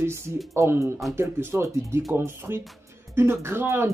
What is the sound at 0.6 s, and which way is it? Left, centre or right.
Speech, right.